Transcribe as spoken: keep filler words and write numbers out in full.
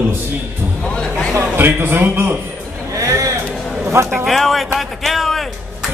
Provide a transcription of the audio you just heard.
Lo siento. treinta segundos. Te queda, güey, te queda, güey.